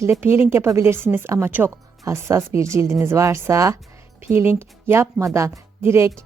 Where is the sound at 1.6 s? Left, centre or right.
Right.